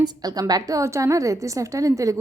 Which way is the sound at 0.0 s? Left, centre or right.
Right.